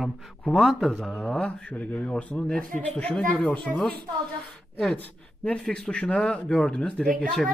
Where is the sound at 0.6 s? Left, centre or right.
Centre.